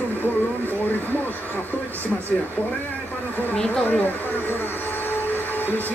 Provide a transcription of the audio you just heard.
Κολόν, ο ρυθμός, αυτό έχει σημασία. Ωραία επαναφορά. Μητογλου.